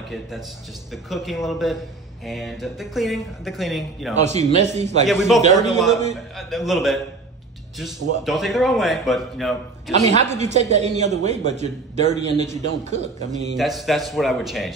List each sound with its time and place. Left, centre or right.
1.1 s speech: centre
4.1 s speech: right
5.0 s speech: centre
9.9 s speech: right
13.6 s speech: centre